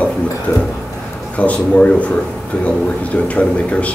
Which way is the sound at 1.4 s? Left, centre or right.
Centre.